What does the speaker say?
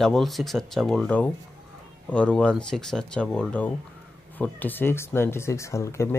66 अच्छा बोल रहा हूँ और 16 अच्छा बोल रहा हूँ। 46 96 हल्के में।